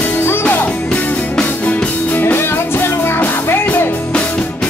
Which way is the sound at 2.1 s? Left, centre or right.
Left.